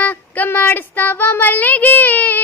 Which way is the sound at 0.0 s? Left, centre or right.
Left.